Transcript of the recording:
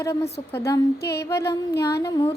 परमसुखदं केवलं ज्ञानमूर्तिं.